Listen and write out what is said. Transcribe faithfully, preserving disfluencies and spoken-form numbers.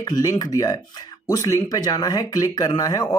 एक लिंक दिया है, उस लिंक पे जाना है, क्लिक करना है और।